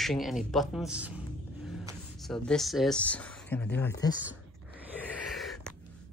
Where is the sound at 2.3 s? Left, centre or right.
Centre.